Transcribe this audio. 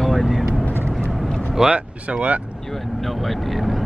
No idea. What? You said what? You had no idea.